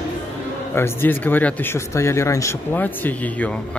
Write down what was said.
Здесь, говорят, еще стояли раньше платья ее.